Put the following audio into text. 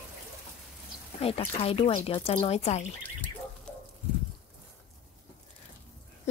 ให้ตะไคร้ด้วยเดี๋ยวจะน้อยใจ